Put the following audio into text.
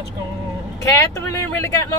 Catherine ain't really got no.